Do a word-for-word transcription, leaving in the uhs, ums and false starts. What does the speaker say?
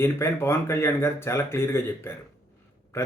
దీనిపైన పవన్ కళ్యాణ్ గారు చాలా క్లియర్గా చెప్పారు.